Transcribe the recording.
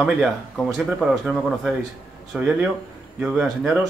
Familia, como siempre, para los que no me conocéis, soy Elio y hoy voy a enseñaros